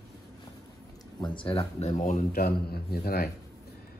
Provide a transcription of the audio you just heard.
Mình sẽ đặt demo lên trên như thế này.